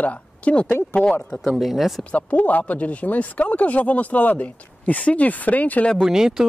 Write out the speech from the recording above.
Que não tem porta também, né? Você precisa pular para dirigir, mas calma que eu já vou mostrar lá dentro. E se de frente ele é bonito,